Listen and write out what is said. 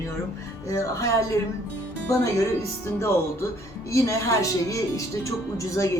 Hayallerimin bana göre üstünde oldu. Yine her şeyi işte çok ucuza.